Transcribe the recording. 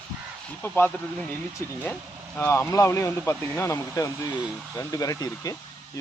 இப்போ பார்த்துட்டு இருக்குது நெல்லி செடிங்க. அம்லாவிலே வந்து பார்த்தீங்கன்னா நம்மக்கிட்ட வந்து 2 வெரைட்டி இருக்குது.